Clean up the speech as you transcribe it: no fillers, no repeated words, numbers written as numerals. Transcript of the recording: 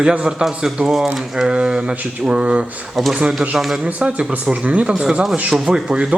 Я звертався до значить, обласної державної адміністрації прес-служби. Мені там сказали, що ви повідомили.